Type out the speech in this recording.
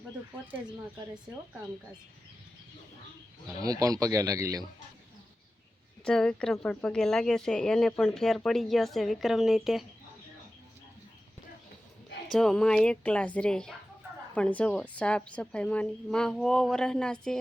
બધું પોતે જ માં કરે છે હો કામકાજ. હું પણ પગે લાગી લેવું. જો વિક્રમ પણ પગે લાગે છે, એને પણ ફેર પડી ગયો છે વિક્રમને તે. જો માં એકલા જ રે, પણ જુઓ સાફ સફાઈ માની. માં 100 વર્ષના છે.